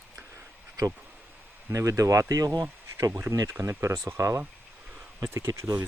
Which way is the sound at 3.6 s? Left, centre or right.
Right.